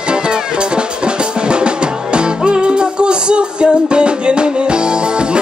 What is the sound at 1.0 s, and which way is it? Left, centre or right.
Drum, right.